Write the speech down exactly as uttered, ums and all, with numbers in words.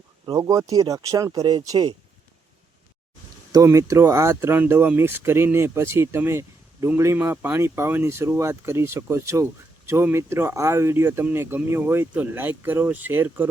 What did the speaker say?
રોગોથી રક્ષણ કરે છે. તો મિત્રો, આ ત્રણ દવા મિક્સ કરીને પછી તમે ડુંગળીમાં પાણી પાવાની શરૂઆત કરી શકો છો. જો મિત્રો, આ વિડીયો તમને ગમ્યો હોય તો લાઈક કરો, શેર કરો.